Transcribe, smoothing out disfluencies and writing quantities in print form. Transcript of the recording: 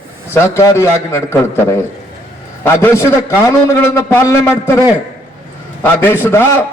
ಸಹಕಾರಿಯಾಗಿ ನಡ್ಕೊಳ್ತಾರೆ. ಆ ದೇಶದ ಕಾನೂನುಗಳನ್ನು ಪಾಲನೆ ಮಾಡ್ತಾರೆ. ಆ ದೇಶದ.